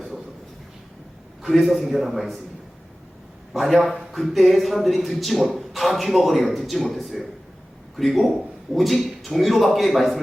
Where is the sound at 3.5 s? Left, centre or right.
Centre.